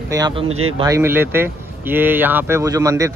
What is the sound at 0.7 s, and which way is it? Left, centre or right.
Speech, centre.